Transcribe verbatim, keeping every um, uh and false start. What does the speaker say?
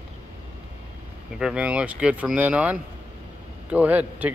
If everything looks good from then on, go ahead, take